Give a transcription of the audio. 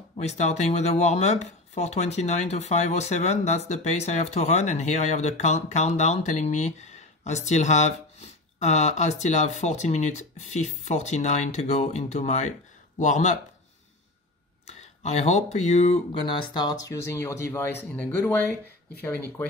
We're starting with a warm-up, 4:29 to 5:07. That's the pace I have to run, and here I have the countdown telling me I still have 14 minutes 49 to go into my warm-up. I hope you're gonna start using your device in a good way. If you have any questions,